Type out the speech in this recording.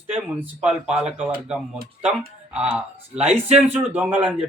Municipal పాలక వర్గం మొత్తం లైసెన్సుడు దొంగలని.